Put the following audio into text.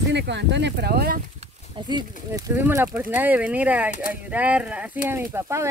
Cine con Antonia, pero ahora así tuvimos la oportunidad de venir a ayudar así a mi papá.